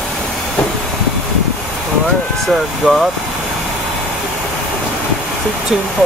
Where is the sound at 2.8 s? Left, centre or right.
Centre.